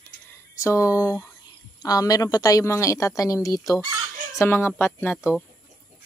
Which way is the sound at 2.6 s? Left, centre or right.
Left.